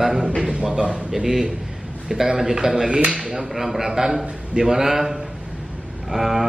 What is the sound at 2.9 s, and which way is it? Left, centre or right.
Speech, right.